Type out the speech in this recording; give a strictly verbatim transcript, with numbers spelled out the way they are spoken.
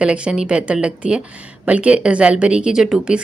Collection ही बेहतर लगती है। बल्कि ज़ैलबरी की जो टू पीस।